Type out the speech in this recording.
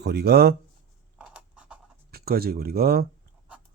거리가, P까지의 거리가.